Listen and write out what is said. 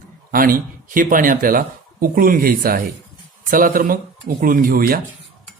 आणि हे पाणी आपल्याला उकळून घ्यायचं आहे. चला तर मग उकळून घेऊया.